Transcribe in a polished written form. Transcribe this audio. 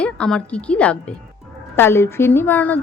আমার কি কি লাগবে। তালের ফিরনি বানানোর।